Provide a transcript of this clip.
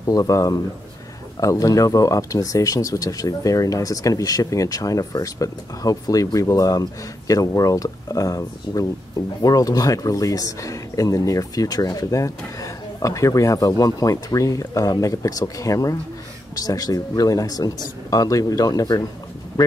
Couple of Lenovo optimizations, which is actually very nice. It's going to be shipping in China first, but hopefully we will get a worldwide release in the near future after that. Up here we have a 1.3 megapixel camera, which is actually really nice. And oddly, we don't never